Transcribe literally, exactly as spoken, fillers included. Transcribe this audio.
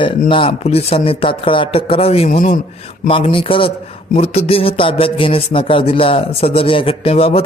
ना पोलिसांनी तात्काळ अटक करावी म्हणून मागणी करत मृतदेह ताब्यात घेण्यास नकार दिला. सदर या घटनेबाबत.